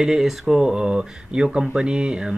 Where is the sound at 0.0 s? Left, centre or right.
Centre.